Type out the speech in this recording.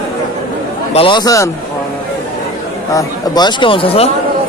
ভালো আছেন? বয়স কেমন চাচা?